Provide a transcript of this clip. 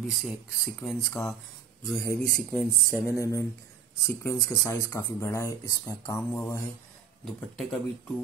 Sequence का जो heavy sequence 7 mm sequence का साइज काफ़ी बड़ा है, इसमें काम हुआ हुआ है। दुपट्टे का भी 2।